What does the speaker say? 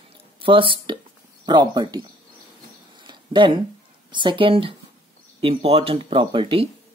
First property. Then second important property.